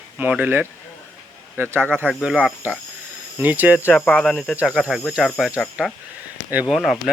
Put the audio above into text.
মডেলের। চাকা থাকবে হলো 8টা, নিচে পাদানিতে চাকা থাকবে 4 পায়ে 4টা, এবং আপনার।